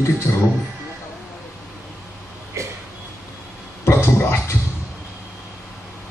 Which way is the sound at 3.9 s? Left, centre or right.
Left.